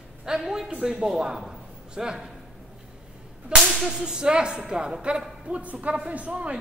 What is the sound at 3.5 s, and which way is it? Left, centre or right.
Whip, right.